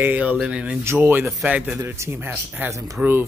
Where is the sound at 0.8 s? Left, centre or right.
Right.